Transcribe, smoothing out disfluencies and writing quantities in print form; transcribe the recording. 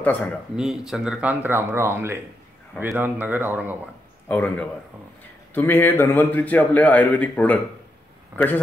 पत्ता सांगा. मी चंद्रकांत रामराव आमले, वेदांत नगर, औरंगाबाद. औरंगाबाद. तुम्ही हे धन्वंतरीचे आपले आयुर्वेदिक प्रोडक्ट कशासाठी?